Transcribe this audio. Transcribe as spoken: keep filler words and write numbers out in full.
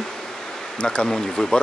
Накануне выборов.